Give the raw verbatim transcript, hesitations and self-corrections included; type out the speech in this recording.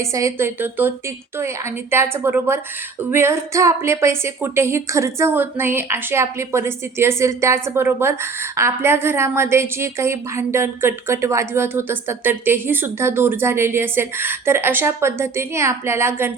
पैसा येतोय तो तो टिकतोय आणि त्याचबरोबर व्यर्थ आपले पैसे कुठेही खर्च होत नाही अशी आपली परिस्थिती असेल. त्याचबरोबर आपल्या घरामध्ये जी काही भांडण, कटकट, वादविवाद होत असतात तर तेही सुद्धा दूर झालेली असेल. तर अशा पद्धतीने आपल्याला गण.